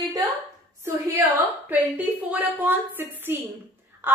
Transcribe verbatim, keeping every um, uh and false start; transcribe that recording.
So here twenty-four upon sixteen.